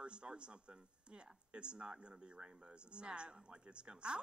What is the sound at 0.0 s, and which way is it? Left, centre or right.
Speech, right.